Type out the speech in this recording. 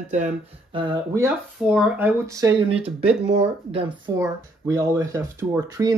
Then we have 4. I would say you need a bit more than 4. We always have 2 or 3.